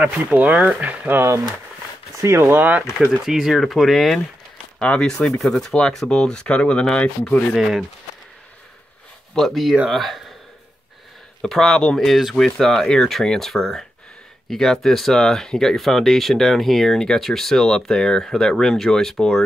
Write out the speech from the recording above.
Of people aren't. See it a lot because it's easier to put in, obviously, because it's flexible. Just cut it with a knife and put it in. But the problem is with air transfer. You got this, you got your foundation down here, and you got your sill up there, or that rim joist board.